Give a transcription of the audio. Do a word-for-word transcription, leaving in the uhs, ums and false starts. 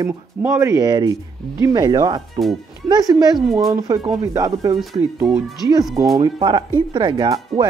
Molière de melhor ator. Nesse mesmo ano foi convidado pelo escritor Dias Gomes para entregar o